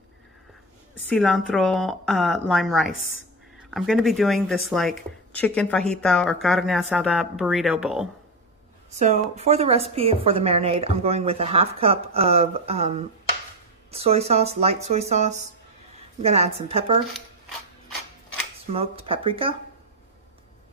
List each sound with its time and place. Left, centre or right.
1.1 s speech: centre
8.9 s a woman's voice: right
18.7 s speech: centre